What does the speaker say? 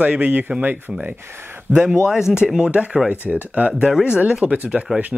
You can make for me. Then why isn't it more decorated? There is a little bit of decoration.